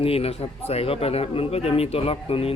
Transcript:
นี่นะครับ ใส่เข้าไปแล้ว มันก็จะมีตัวล็อกตัวนี้